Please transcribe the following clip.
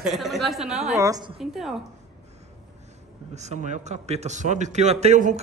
Você não gosta não, é? Gosto. Então. Samuel Capeta, sobe que até eu vou.